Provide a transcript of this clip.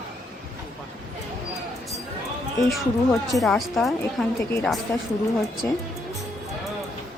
এই শুরু হচ্ছে রাস্তা, এখান থেকেই রাস্তা শুরু হচ্ছে।